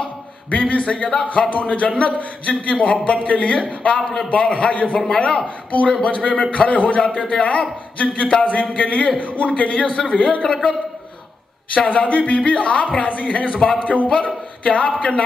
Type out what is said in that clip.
बीबी सैयदा खातून जन्नत, जिनकी मोहब्बत के लिए आपने बारहा ये फरमाया, पूरे मजमे में खड़े हो जाते थे आप जिनकी ताज़ीम के लिए, उनके लिए सिर्फ एक रकत। शहजादी बीबी आप राजी हैं इस बात के ऊपर कि आपके।